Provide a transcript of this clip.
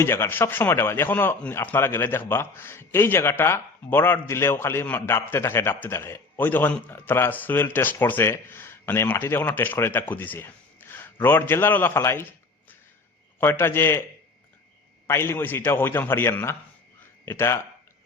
জায়গাটা সবসময় ডাবাইল। এখনো আপনারা গেলে দেখবা এই জায়গাটা বরাট দিলেও খালি ডাবতে থাকে, ডাবতে থাকে। ওই তখন তারা সোয়েল টেস্ট করছে, মানে মাটির এখনো টেস্ট করে এটা খুদিছে। রড জেলার ওলা ফালাই কয়টা যে পাইলিং হয়েছে এটাও হইতাম পারিয়ান না। এটা।